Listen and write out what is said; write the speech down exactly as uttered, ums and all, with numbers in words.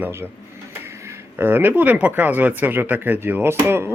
Вже. Е, Не будемо показувати, це вже таке діло. Осо-